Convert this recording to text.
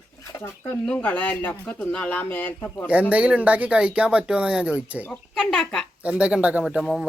ചക്ക ഒന്നും കളയല്ല, ഒക്കെ തിന്നാളാ മേലത്തെ പുറത്ത്. എന്തെങ്കിലും ഉണ്ടാക്കി കഴിക്കാൻ പറ്റുമോന്നാ ഞാൻ ചോദിച്ചേ. ഒക്കെ ഉണ്ടാക്കാം. എന്തൊക്കെ ഉണ്ടാക്കാൻ പറ്റും? അമ്മ?